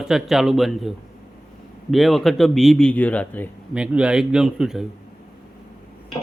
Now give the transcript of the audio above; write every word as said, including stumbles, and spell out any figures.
વરસાદ ચાલુ બંધ થયો. બે વખત તો બી બી ગયો રાત્રે. મેં કીધું, આ એકદમ શું થયું?